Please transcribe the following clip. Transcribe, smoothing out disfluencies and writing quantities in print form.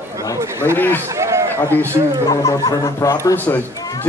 You know, ladies, obviously you're a little more prim and proper, so.